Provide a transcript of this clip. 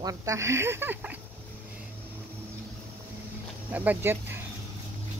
Kwarta. Na budget.